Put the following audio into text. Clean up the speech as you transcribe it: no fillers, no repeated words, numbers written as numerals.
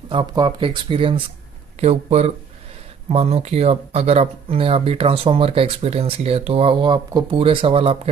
आपको आपके एक्सपीरियंस के ऊपर, मानो कि अगर आपने अभी ट्रांसफार्मर का एक्सपीरियंस लिया तो वो आपको पूरे सवाल आपके।